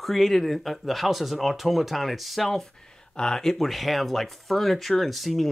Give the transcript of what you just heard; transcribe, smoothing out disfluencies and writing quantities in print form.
Created the house as an automaton itself. It would have like furniture and seemingly